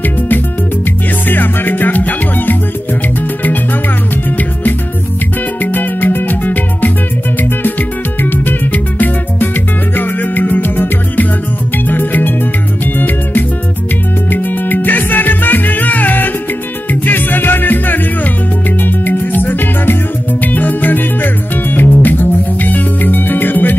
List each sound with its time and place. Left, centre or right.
1.2 s music: left
5.6 s music: left
8.2 s music: left